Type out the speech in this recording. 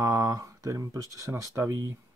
A kterým prostě se nastaví.